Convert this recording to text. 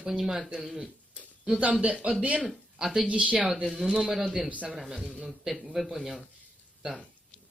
Понімаєте, ну там, де один, а тоді ще один, ну, номер один все время. Ну, типу, ви поняли. Так.